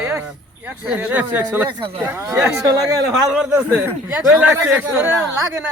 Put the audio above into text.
100 লাগাইলে ভালো মারতেছে। কই লাগছে 100? লাগে না।